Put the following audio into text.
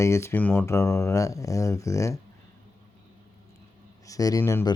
HP மோட்டரோட இருக்குது. சரி நண்பர்.